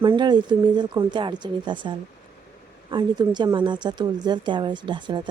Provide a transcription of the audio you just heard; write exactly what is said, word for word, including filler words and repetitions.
मंडळी, तुम्ही जर कोणत्या अडचणीत असाल आणि तुमच्या मनाचा तोल जर त्यावेळेस ढासळत.